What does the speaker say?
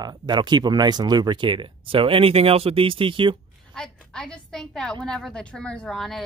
That'll keep them nice and lubricated. So anything else with these, TQ? I just think that whenever the trimmers are on it,